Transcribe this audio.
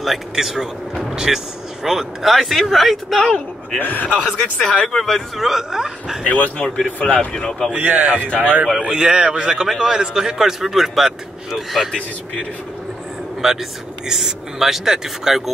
Like this road. This road. I see right now. Yeah. I was going to say highway, but this road. Ah. It was more beautiful up, you know, but we didn't have time. Yeah, I was like, oh my god, let's go record, it's very beautiful. But look, but this is beautiful. But it's imagine that if car go.